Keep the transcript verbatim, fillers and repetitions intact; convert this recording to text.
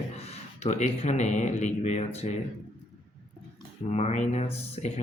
তো এখানে লিখবে হচ্ছে মাইনাস এখানে।